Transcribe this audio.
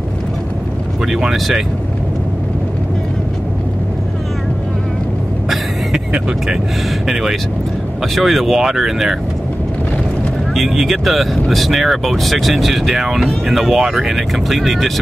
What do you want to say? Okay. Anyways, I'll show you the water in there. You get the snare about 6 inches down in the water and it completely disappears.